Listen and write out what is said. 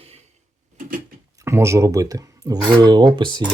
Можу робити. В описі.